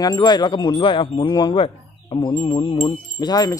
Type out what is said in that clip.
งั้นด้วยแล้วก็หมุนด้วยเอาหมุนงวงด้วยเอาหมุนหมุนหมุนไม่ใช่ไม่